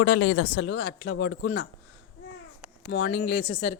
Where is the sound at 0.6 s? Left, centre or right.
Left.